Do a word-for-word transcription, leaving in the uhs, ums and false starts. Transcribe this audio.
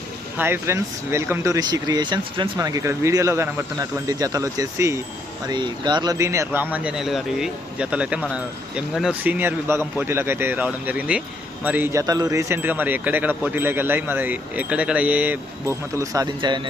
Hi friends, welcome to Rishi Creations. Friends, మనకి ఇక్కడ వీడియోలో కనబడుతున్నటువంటి జతలు వచ్చేసి మరి గార్లదిన్నె రామాంజనేయులు గారి జతలు అయితే మన ఎమ్మిగనూరు సీనియర్ విభాగం పోటీలకు అయితే రావడం జరిగింది. మరి ఈ జతలు రీసెంట్గా మరి ఎక్కడెక్కడ పోటీలకు వెళ్ళాయి, మరి ఎక్కడెక్కడ ఏ ఏ బహుమతులు సాధించాయనే.